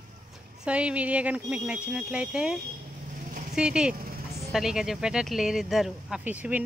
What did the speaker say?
So ఈ video కనుక మీకు నచ్చినట్లయితే స్వీటీ అస్సలు ఇక చెప్పేటట్లు లేరు ఇద్దరు. ఆ ఫిష్.